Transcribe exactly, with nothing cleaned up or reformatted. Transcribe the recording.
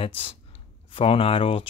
It's phone idle.